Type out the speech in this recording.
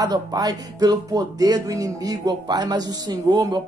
ó Pai, pelo poder do inimigo, ó Pai, mas o Senhor, meu